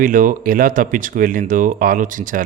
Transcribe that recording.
ఎలా తప్పించుకు వెళ్ళిందో ఆలోచించాలి.